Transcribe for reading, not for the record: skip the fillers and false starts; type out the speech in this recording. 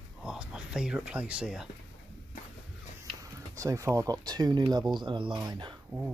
Oh, it's my favourite place here. So far I've got two new levels and a line. Ooh.